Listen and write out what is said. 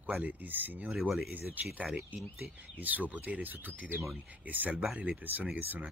Quale il Signore vuole esercitare in te il suo potere su tutti i demoni e salvare le persone che sono.